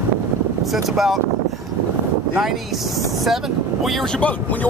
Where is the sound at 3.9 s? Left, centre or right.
Centre.